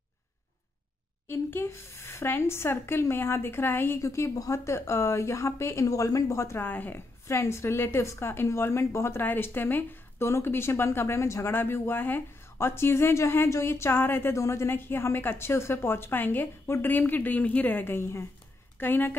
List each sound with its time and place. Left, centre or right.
1.2 s a woman's voice: left
4.0 s a woman's voice: left
7.2 s a woman's voice: left